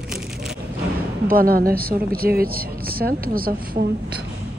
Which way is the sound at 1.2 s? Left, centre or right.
Right.